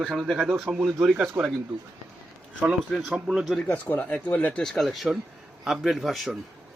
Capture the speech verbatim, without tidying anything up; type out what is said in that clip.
সামনে দেখা দাও, সম্পূর্ণ জরি কাজ করা কিন্তু, স্বর্ণ মসলিন সম্পূর্ণ জরি কাজ করা, একেবারে latest collection, update version.